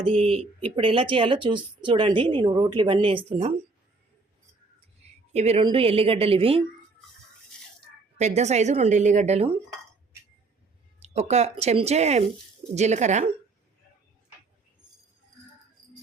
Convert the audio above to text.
అది ఇప్పుడు ఎలా చేయాలో చూడండి. నేను రోట్లు ఇవన్నీ వేస్తున్నా. ఇవి 2 ఎల్లిగడ్డలు, ఇవి పెద్ద సైజు 2 ఎల్లిగడ్డలు, ఒక చెంచే జీలకర్ర.